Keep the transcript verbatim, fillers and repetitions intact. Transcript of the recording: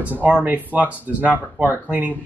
It's an R M A flux. It does not require cleaning.